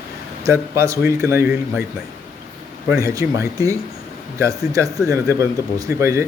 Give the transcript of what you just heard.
त्यात पास होईल की नाही होईल माहीत नाही, पण ह्याची माहिती जास्तीत जास्त जनतेपर्यंत पोहोचली पाहिजे.